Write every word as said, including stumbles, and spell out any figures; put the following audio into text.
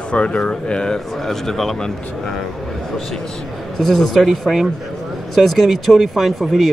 Further uh, as development uh, proceeds. So this is a sturdy frame. So it's gonna be totally fine for video.